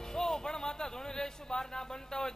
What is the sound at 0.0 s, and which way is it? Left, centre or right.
A man's voice, centre.